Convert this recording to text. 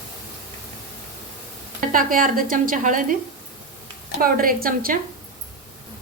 टाकूया अर्धा चमचा हळद पावडर, 1 चमचा.